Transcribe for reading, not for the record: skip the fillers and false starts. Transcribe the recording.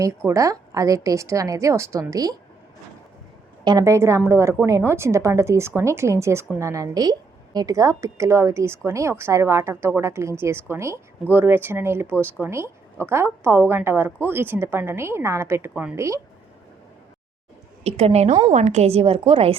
మీకు కూడా అదే టేస్ట్ అనేది వస్తుంది. 80 గ్రాముల వరకు నేను చింతపండు తీసుకొని క్లీన్ చేసుకున్నానండి. నీట్గా పిక్కలు అవి తీసుకొని ఒకసారి వాటర్తో కూడా క్లీన్ చేసుకొని గోరువెచ్చని నీళ్ళు పోసుకొని ఒక పావు గంట వరకు ఈ చింతపండుని నానపెట్టుకోండి. ఇక్కడ నేను 1 కేజీ వరకు రైస్.